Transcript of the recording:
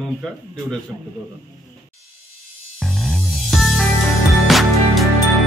का ड्यूरेशन के दौरान।